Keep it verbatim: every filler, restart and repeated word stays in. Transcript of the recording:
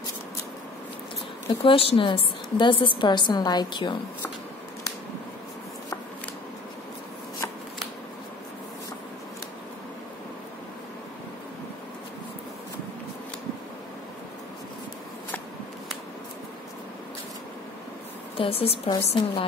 The question is, does this person like you? Does this person like